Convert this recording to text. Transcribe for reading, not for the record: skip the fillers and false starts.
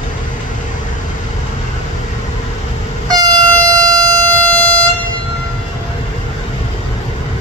(no speech)